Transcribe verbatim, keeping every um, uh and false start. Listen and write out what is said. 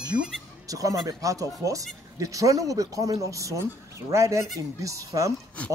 You to come and be part of us. The training will be coming up soon, right there in this farm.